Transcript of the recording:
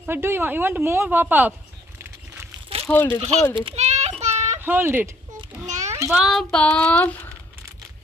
What do you want? You want more pop up? Hold it, hold it. Hold it. Pop up.